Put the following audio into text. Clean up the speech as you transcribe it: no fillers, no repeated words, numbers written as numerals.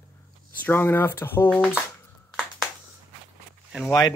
Strong enough to hold and wide